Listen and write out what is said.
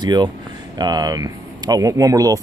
Gill. Oh, one more little